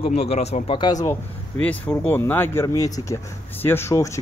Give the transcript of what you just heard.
Много-много раз вам показывал. Весь фургон на герметике, все шовчики.